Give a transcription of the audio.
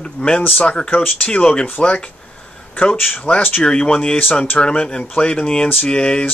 Men's soccer coach T. Logan Fleck. Coach, last year you won the ASUN tournament and played in the NCAAs.